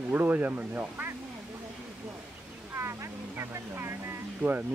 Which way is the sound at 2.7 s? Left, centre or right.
Right.